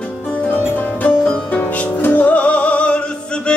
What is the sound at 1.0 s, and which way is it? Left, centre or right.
Music, left.